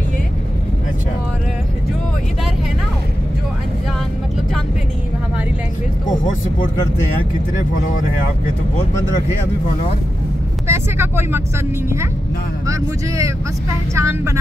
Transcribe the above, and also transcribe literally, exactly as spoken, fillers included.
ये। अच्छा। और जो इधर है ना, जो अनजान मतलब जानते नहीं हमारी लैंग्वेज, तो बहुत सपोर्ट करते हैं। कितने फॉलोअर है आपके? तो बहुत बंद रखे अभी फॉलोअर। पैसे का कोई मकसद नहीं है ना, ना, और मुझे बस पहचान बना।